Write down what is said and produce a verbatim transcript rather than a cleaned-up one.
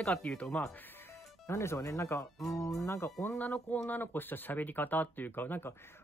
かっていうと、まあ、なんでしょうね、なんか、うーん、なんか女の子女の子した喋り方っていうか、なんか、